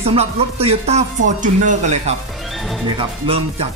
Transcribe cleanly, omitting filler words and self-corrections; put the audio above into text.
สำหรับรถ Toyota Fortuner กันเลยครับ นี่ครับเริ่มจาก